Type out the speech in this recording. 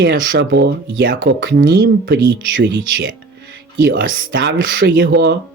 Бо, яко к ним притчу рече, и оставльше его,